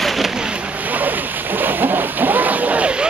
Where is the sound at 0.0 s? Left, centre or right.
Centre.